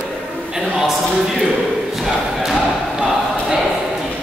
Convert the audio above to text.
An awesome review.